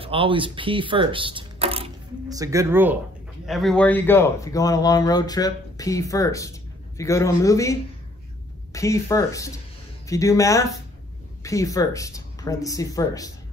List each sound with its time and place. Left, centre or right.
0.0 s speech: centre
8.7 s speech: centre